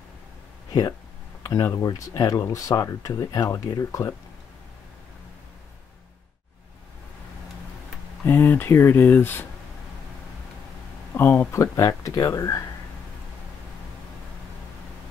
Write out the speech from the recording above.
hit. In other words, add a little solder to the alligator clip. And here it is, all put back together.